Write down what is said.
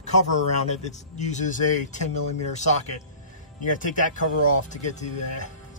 Cover around it that uses a 10 millimeter socket. You gotta take that cover off to get to the